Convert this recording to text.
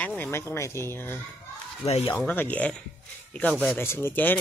Này mấy con này thì về dọn rất là dễ, chỉ cần về vệ sinh cái chế này.